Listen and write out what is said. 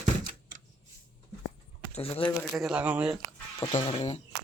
তো চলো এবার এটাকে লাগানো যাক পতাকাটাকে।